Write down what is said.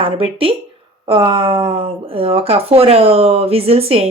నానబెట్టి ఒక 4 విజిల్స్.